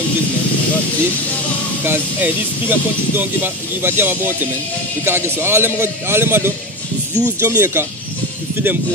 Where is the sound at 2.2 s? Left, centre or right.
Right.